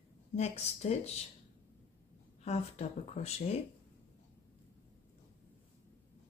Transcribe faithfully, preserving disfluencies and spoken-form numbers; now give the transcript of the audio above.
Next stitch, half double crochet.